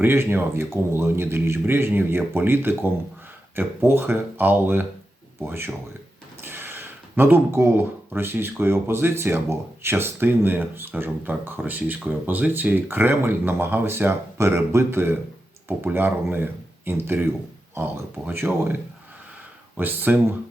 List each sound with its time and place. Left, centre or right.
0.0 s a man's voice: right